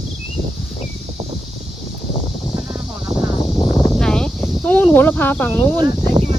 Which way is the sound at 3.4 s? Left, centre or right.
Left.